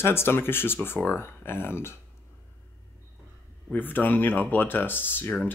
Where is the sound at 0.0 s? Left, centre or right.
Left.